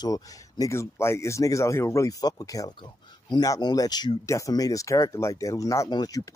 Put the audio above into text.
So niggas, like, it's niggas out here who really fuck with Calicoe, who not gonna let you defamate his character like that, who's not gonna let you.